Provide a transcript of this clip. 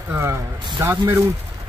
Dark maroon.